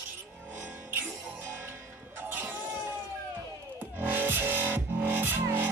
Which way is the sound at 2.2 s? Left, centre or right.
Right.